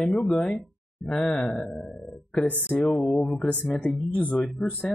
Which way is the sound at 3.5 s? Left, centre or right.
Left.